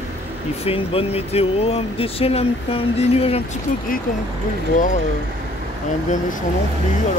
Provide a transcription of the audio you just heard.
Il fait une bonne météo, des ciels, des nuages un petit peu gris comme vous pouvez le voir, rien de bien méchant non plus.